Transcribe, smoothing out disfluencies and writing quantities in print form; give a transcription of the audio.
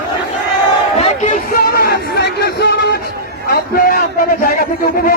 Thank you so much, thank you so much. আপনারা আপনাদের জায়গা থেকে উপভোগ।